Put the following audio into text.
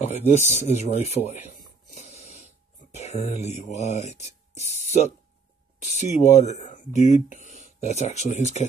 Okay, this is Ray Fillet. Pearly white. Suck seawater, dude. That's actually his catch.